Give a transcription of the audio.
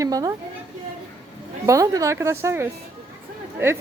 Bana. Bana dön arkadaşlar görsün. Evet.